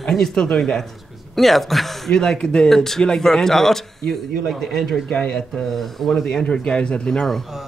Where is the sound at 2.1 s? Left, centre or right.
Left.